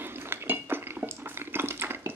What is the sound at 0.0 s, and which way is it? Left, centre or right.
Dishes, right.